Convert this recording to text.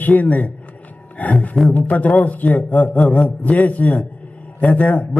Мужчины, подростки, дети. Это.